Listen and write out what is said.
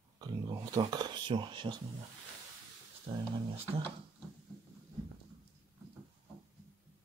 Коленвал. Так, все, сейчас мы ставим на место.